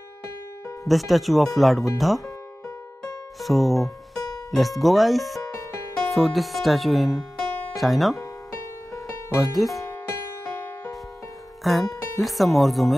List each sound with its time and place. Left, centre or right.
0.8 s speech: centre
3.3 s speech: centre
5.5 s music: left
6.0 s speech: centre
8.9 s music: centre
11.6 s speech: centre